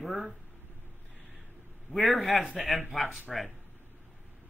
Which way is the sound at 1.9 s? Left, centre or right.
Centre.